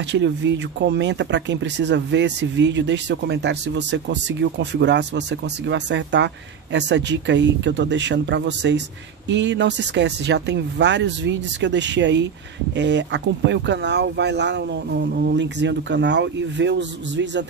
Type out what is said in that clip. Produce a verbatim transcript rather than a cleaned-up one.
Compartilha o vídeo, comenta para quem precisa ver esse vídeo, deixe seu comentário se você conseguiu configurar, se você conseguiu acertar essa dica aí que eu tô deixando para vocês. E não se esquece, já tem vários vídeos que eu deixei aí, é, acompanha o canal, vai lá no, no, no linkzinho do canal e vê os, os vídeos anteriores.